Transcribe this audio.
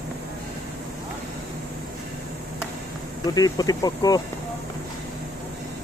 দুটি প্রতিপক্ষ।